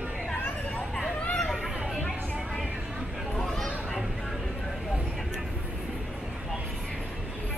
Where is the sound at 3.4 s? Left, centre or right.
Centre.